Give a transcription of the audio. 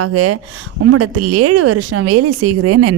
உம்மிடத்தில் 7 வருஷம் வேலை செய்கிறேன்.